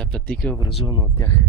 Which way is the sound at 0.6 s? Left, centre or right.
Left.